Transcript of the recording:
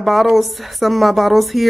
Bottles, some of my bottles here.